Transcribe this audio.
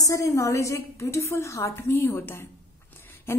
सारे नॉलेज एक beautiful heart में ही होता है। यानी।